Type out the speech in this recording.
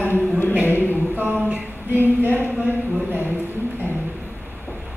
Của lễ của con liên kết với của lễ thánh thể.